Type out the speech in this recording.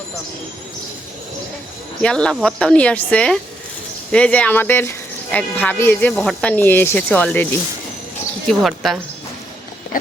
ইয়াল্লা, ভর্তাও নিয়ে আসছে। এই যে আমাদের এক ভাবি এই যে ভর্তা নিয়ে এসেছে অলরেডি। কি কি ভর্তা?